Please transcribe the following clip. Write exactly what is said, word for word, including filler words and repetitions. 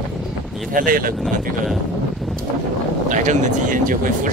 你太累了，可能这个癌症的基因就会复制。